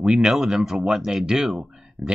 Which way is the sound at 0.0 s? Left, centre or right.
Centre.